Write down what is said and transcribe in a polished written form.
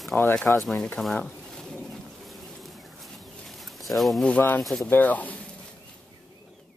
All that cosmoline to come out. So we'll move on to the barrel.